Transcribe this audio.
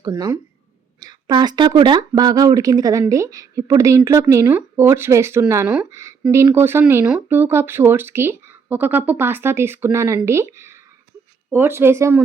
కుందాం. Pasta కూడా బాగా ఉడికింది కదండి. ఇప్పుడు దీంట్లోకి నేను ఓట్స్ వేస్తున్నాను. దీనికోసం నేను 2 కప్స్ ఓట్స్కి 1 కప్పు పాస్తా తీసుకున్నానండి. ఓట్స్ వేసే ముందు.